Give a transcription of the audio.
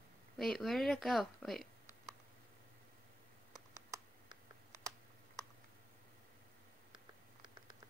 Wait, where did it go? Wait.